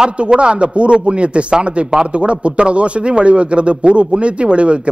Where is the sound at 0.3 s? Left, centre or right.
Right.